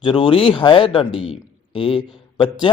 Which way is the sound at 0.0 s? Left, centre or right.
Centre.